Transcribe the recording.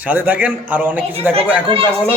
সাথে থাকেন, আরো অনেক কিছু দেখাবো। এখন যাবো হলো।